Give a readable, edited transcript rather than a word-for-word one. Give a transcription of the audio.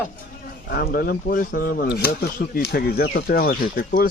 আমরা হলাম পরিশ্রমের মানুষ, যত সুখী থাকি, যত টাকা পয়সা থাকি।